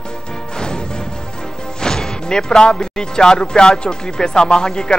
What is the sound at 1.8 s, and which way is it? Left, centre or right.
Speech, centre.